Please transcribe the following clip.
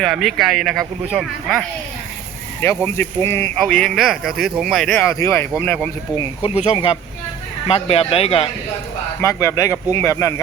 นื้อมีไก่นะครับ คุณผู้ชมมา เดี๋ยวผมสิปรุงเอาเองเด้อเจ้าถือถุงไว้เด้อเอาถือไว้ผมนะผมสิปรุงคุณผู้ชมครับ มักแบบใดก็ปรุงแบบนั้นครับ